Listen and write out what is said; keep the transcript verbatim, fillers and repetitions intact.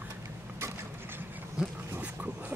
I've cut that.